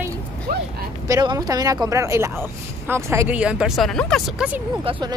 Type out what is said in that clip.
Pero vamos también a comprar helado. Vamos a Grido en persona. Casi nunca suelo.